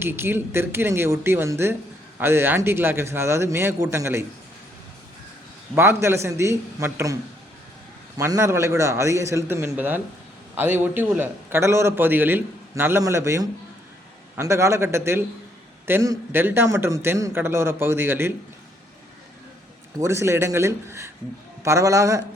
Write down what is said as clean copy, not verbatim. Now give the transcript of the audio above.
கீழ் தெற்கிலங்கையை ஒட்டி வந்து அது ஆன்டி கிளாக்வைஸ், அதாவது மேகக்கூட்டங்களை பாக் ஜலசந்தி மற்றும் மன்னார் வளைகுடா அதிக செலுத்தும் என்பதால் அதை ஒட்டி உள்ள கடலோர பகுதிகளில் நல்ல மழை பெய்யும். அந்த காலகட்டத்தில் தென் டெல்டா மற்றும் தென் கடலோர பகுதிகளில் ஒரு சில இடங்களில் பரவலாக.